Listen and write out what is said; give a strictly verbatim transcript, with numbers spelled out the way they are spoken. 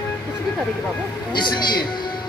कुछ भी करेगी बाबू। इसलिए।